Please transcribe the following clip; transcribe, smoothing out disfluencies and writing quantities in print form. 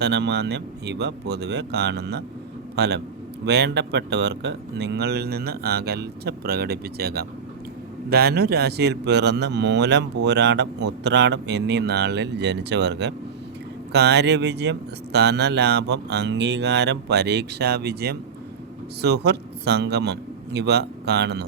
ധനമാന്ദ്യം ഇവ പൊതുവെ കാണുന്ന ഫലം. വേണ്ടപ്പെട്ടവർക്ക് നിങ്ങളിൽ നിന്ന് അകൽച്ച പ്രകടിപ്പിച്ചേക്കാം. ധനുരാശിയിൽ പിറന്ന് മൂലം, പൂരാടം, ഉത്രാടം എന്നീ നാളിൽ ജനിച്ചവർക്ക് കാര്യവിജയം, സ്ഥാനലാഭം, അംഗീകാരം, പരീക്ഷാവിജയം, സുഹൃത്ത് സംഗമം ഇവ കാണുന്നു.